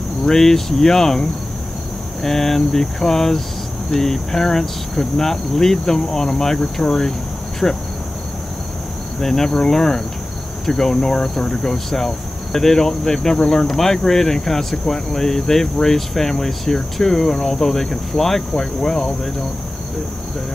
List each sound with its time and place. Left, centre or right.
0.2 s speech: centre
2.2 s speech: centre
9.2 s speech: centre